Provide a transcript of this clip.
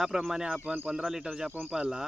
त्याप्रमाणे आपण 15 लिटरच्या पंपाला.